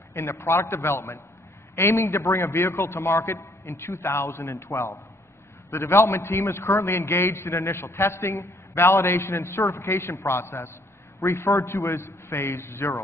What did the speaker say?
in the product development, aiming to bring a vehicle to market in 2012. The development team is currently engaged in initial testing, validation, and certification process referred to as Phase 0.